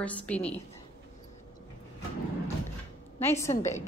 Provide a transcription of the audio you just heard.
Beneath. Nice and big.